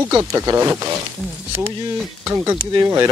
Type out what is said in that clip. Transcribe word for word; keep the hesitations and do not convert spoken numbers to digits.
かったからとか、うん、そういう感覚では選